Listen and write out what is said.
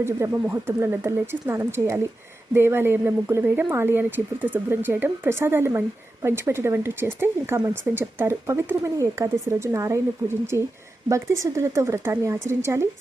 రోజు బ్రహ్మ ముహూర్తంలో నిద్రలేచి స్నానం చేయాలి. దేవాలయంలో ముగ్గులు వేయడం, ఆలయాన్ని చీపురుతో శుభ్రం చేయడం, ప్రసాదాలు పంచిపెట్టడం వంటివి చేస్తే ఇంకా మంచిదని చెప్తారు. పవిత్రమైన ఏకాదశి రోజు నారాయణ పూజించి భక్తి శ్రద్ధలతో వ్రతాన్ని ఆచరించాలి.